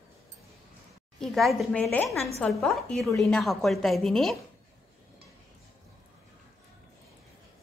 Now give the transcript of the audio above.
ಈಗ ಇದ್ರ ಮೇಲೆ ನಾನು ಸ್ವಲ್ಪ ಈರುಳ್ಳಿನ ಹಾಕ್ಕೊಳ್ತಾ ಇದ್ದೀನಿ.